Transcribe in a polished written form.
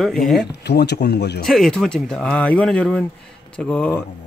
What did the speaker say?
예. 두 번째 꽂는 거죠. 예, 두 번째입니다. 아, 이거는 여러분 저거.